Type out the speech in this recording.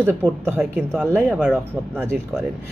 পড়তে হয়, কিন্তু আল্লাহ আবার রহমত নাজিল করেন।